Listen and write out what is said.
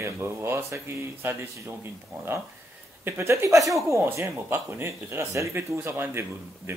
Mo vwar sa desizion ki inn pran la. E petet li pa ti okouran osi, mo pa kone, petet aster li pe trouv sa bann